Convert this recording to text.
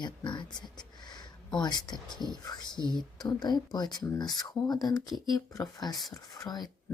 19. Ось такий вхід туди, потім на сходинки і професор Фройд.